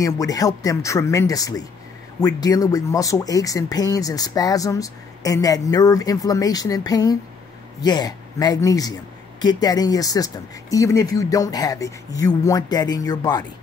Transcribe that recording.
Would help them tremendously with dealing with muscle aches and pains and spasms and that nerve inflammation and pain. Yeah, magnesium. Get that in your system. Even if you don't have it, you want that in your body.